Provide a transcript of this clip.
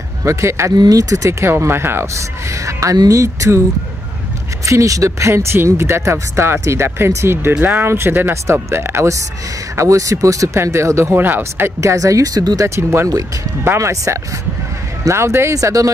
Okay, I need to take care of my house. I need to finish the painting that I've started. I painted the lounge and then I stopped there. I was supposed to paint the whole house. Guys, I used to do that in 1 week by myself. Nowadays, I don't know.